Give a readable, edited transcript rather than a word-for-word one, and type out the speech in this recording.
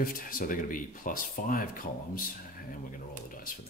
So they're going to be +5 columns, and we're going to roll the dice for